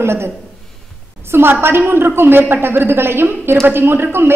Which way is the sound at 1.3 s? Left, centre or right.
Right.